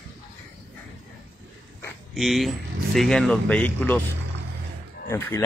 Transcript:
Y siguen los vehículos en fila.